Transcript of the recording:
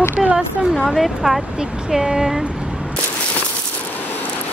Kupila sam nove patike.